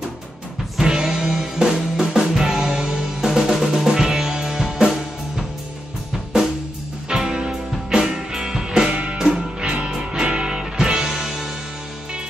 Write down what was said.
Cellophane flowers everywhere.